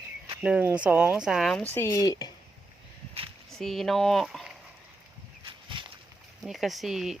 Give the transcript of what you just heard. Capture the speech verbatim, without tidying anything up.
หนึ่งสองสามสี่ สี่หนอ นี่ก็สี่